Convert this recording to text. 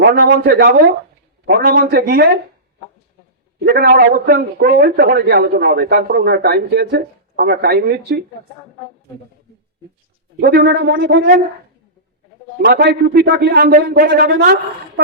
ধর্ণা মঞ্চে যাব, ধর্ণা মঞ্চে গিয়ে যেখানে আমরা অবস্থান করবো তখন গিয়ে আলোচনা হবে। তারপরে ওনারা টাইম চেয়েছে, আমরা টাইম নিচ্ছি। যদি ওনারা মনে করেন মাথায় টুপি থাকলে আন্দোলন করা যাবে না।